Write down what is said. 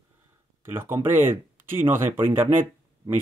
Que los compré chinos por internet.